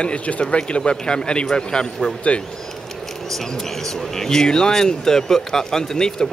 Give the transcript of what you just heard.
It's just a regular webcam, any webcam will do. You line the book up underneath the